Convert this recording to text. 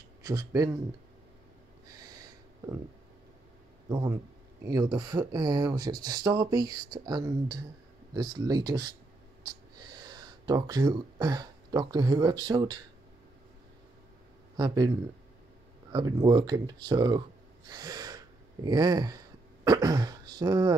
Just been, and the one, you know, the was it the Starbeast and this latest Doctor Who episode. I've been working, so yeah. So.